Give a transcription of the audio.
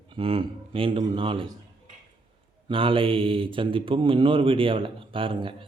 மீண்டும் நாளை சந்திப்போம் இன்னொரு வீடியோவில். பாருங்கள்.